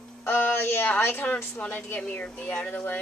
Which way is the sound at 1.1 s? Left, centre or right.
Left.